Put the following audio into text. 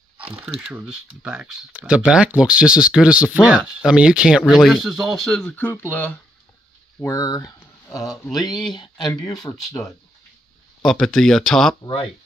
I'm pretty sure this is the back. The back looks just as good as the front. Yes. I mean, you can't really... And this is also the cupola where Lee and Buford stood. Up at the top? Right.